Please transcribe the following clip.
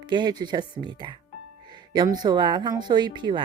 해주셨습니다. 염소와 황소의 피와